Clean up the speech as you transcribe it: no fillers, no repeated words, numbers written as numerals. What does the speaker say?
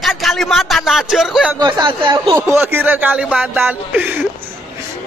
Kan Kalimantan ajur ku yang gak sewu kira Kalimantan.